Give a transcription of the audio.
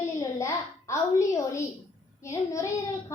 உள்ள அல்வியோலி எனும் நுரையீரல்.